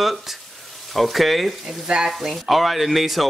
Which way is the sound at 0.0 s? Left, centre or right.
Centre.